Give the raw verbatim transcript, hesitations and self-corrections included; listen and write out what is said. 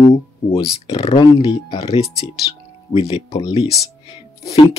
Was wrongly arrested with the police thinking.